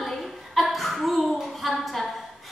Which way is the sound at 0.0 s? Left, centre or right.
Centre.